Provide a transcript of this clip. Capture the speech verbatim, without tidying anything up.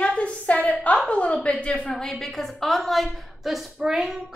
Have to set it up a little bit differently because unlike the spring